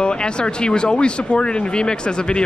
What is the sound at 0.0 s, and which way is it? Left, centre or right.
Speech, left.